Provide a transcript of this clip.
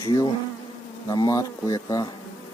Бджіл на матку, яка.